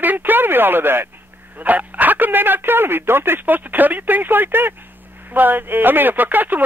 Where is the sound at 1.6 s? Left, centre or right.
Right.